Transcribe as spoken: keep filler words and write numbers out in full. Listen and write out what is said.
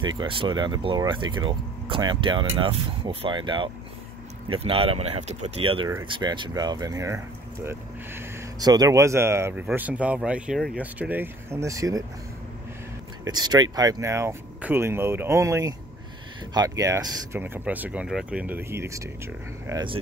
Think when I slow down the blower, I think it'll clamp down enough. We'll find out. If not, I'm gonna have to put the other expansion valve in here. But so there was a reversing valve right here yesterday on this unit. It's straight pipe now, cooling mode only. Hot gas from the compressor going directly into the heat exchanger as it